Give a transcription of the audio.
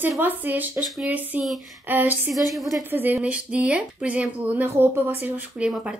Ser vocês a escolher, sim, as decisões que eu vou ter de fazer neste dia. Por exemplo, na roupa vocês vão escolher uma parte.